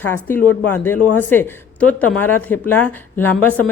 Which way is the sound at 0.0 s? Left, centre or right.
Centre.